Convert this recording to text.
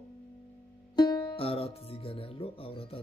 አራት እዚህ ጋር ነው ያለው። አውራ ጣት።